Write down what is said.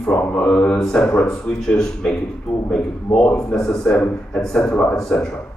From separate switches, make it two, make it more if necessary, etc., etc.